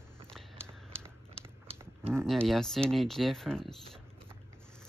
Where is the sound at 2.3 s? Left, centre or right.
Centre.